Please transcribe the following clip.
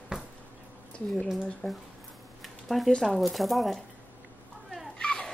Ti giuro, non sbaglio. Ma io sono ciao.